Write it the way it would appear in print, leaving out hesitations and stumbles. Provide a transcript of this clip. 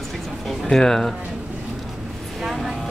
Yeah.